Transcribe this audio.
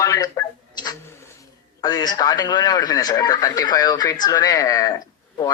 అది స్టార్టింగ్ లోనే పడిపోయినాయి సార్, 35 ఫీట్స్ లోనే.